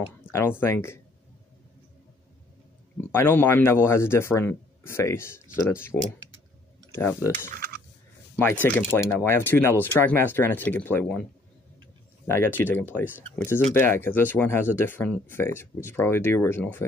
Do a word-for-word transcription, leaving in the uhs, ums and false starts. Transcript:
I don't think... I know Mime Neville has a different face, so that's cool to have this. My Tick and Play Neville. I have two Nevilles, Trackmaster and a Tick and Play one. Now I got two Tick and Plays, which isn't bad, because this one has a different face, which is probably the original face.